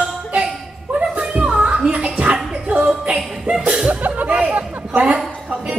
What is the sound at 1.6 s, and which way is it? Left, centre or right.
Music, right.